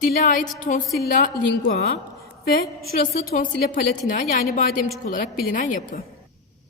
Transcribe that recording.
Dile ait tonsilla lingua ve şurası tonsilla palatina, yani bademcik olarak bilinen yapı.